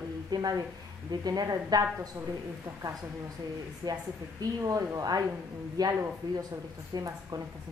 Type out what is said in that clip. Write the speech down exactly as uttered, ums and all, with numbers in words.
El tema de, de tener datos sobre estos casos, digo, se, se hace efectivo, digo, hay un, un diálogo fluido sobre estos temas con estas